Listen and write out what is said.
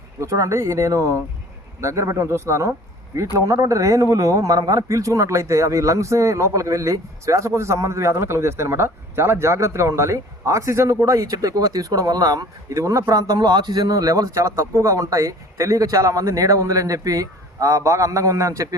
చూడండి, నేను దగ్గర పెట్టుకొని చూస్తున్నాను. వీటిలో ఉన్నటువంటి రేణువులు మనం కానీ పీల్చుకున్నట్లయితే అవి లంగ్స్ లోపలికి వెళ్ళి శ్వాసకోశ సంబంధిత వ్యాధులను కలుగజేస్తాయి అనమాట. చాలా జాగ్రత్తగా ఉండాలి. ఆక్సిజన్ కూడా ఈ చెట్టు ఎక్కువగా తీసుకోవడం వలన ఇది ఉన్న ప్రాంతంలో ఆక్సిజన్ లెవెల్స్ చాలా తక్కువగా ఉంటాయి. తెలియక చాలా మంది నీడ ఉందిలే అని చెప్పి, బాగా అందంగా ఉంది అని చెప్పి.